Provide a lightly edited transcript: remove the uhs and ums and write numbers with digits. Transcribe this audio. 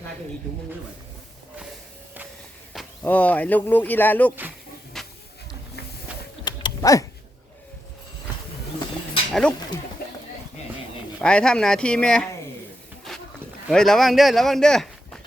โอ้ย ลุกลุกอีหล่าลุก ไป ไปลุก ไปทำหน้าที่แม่ เฮ้ย ระวังเด้อ ระวังเด้อ